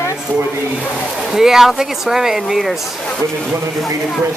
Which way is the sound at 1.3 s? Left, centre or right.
Centre.